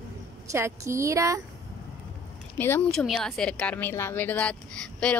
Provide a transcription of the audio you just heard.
Shakira. Me da mucho miedo acercarme, la verdad. Pero